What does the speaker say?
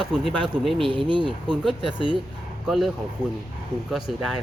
คุณที่บ้านคุณไม่มีไอ้นี่ คุณก็จะซื้อก็เรื่องของคุณ คุณก็ซื้อได้